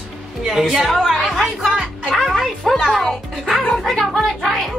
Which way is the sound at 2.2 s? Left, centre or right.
Centre.